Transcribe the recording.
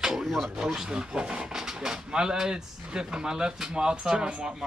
You want to post and pull. Yeah, it's different. My left is more outside, my